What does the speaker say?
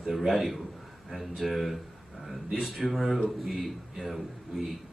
The radio, and this tumor we.